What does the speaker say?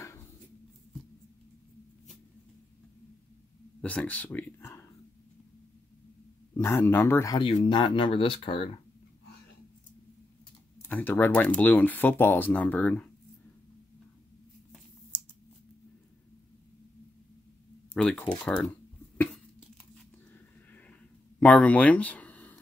This thing's sweet. Not numbered? How do you not number this card? I think the red, white, and blue in football is numbered. Really cool card. Marvin Williams.